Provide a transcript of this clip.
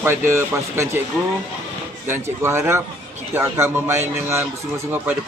Pada pasukan cikgu, dan cikgu harap kita akan bermain dengan bersungguh-sungguh pada.